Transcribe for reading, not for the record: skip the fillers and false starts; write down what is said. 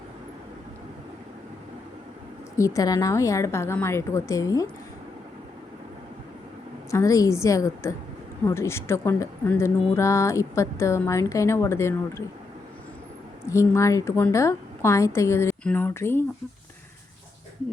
ಈ ಥರ ನಾವು ಎರಡು ಭಾಗ ಮಾಡಿ ಇಟ್ಕೋತೇವೆ, ಅಂದ್ರೆ ಈಸಿ ಆಗುತ್ತೆ ನೋಡಿರಿ. ಇಷ್ಟಕ್ಕೊಂಡು ಒಂದು 120 ಮಾವಿನಕಾಯಿನ ಒಡೆದೇವು ನೋಡಿರಿ. ಹಿಂಗೆ ಮಾಡಿ ಇಟ್ಕೊಂಡು ಕಾಯಿ ತೆಗಿಯೋದ್ರಿ ನೋಡಿರಿ.